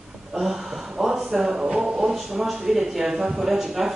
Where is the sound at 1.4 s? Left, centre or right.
Centre.